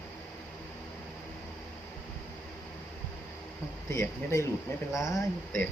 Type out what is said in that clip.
มันแตกไม่ได้หลุดไม่เป็นไรมันแตก